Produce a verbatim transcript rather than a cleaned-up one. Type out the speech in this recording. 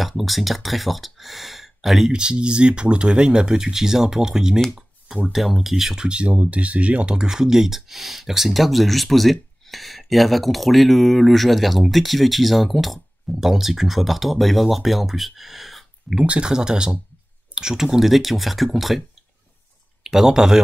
Donc c'est une carte très forte. Elle est utilisée pour l'auto-éveil, mais elle peut être utilisée un peu entre guillemets, pour le terme qui est surtout utilisé dans notre T C G, en tant que floodgate. C'est-à-dire que c'est une carte que vous allez juste poser, et elle va contrôler le, le jeu adverse. Donc dès qu'il va utiliser un contre, bon, par contre c'est qu'une fois par tour, bah, il va avoir P un en plus. Donc c'est très intéressant. Surtout contre des decks qui vont faire que contrer. Par exemple, un